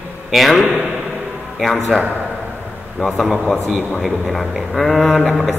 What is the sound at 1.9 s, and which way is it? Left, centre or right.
A man's voice, centre.